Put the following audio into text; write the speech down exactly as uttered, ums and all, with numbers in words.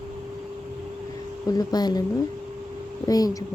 ఉల్లిపాయలను వేయించుకో.